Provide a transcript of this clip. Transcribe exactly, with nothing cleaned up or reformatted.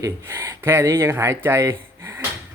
แค่นี้ยังหายใจ